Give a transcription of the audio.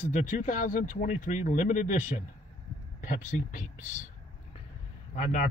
This is the 2023 limited edition Pepsi Peeps. I'm not